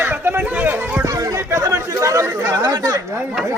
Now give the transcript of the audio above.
పెద్ద మనిషి, పెద్ద మనిషి.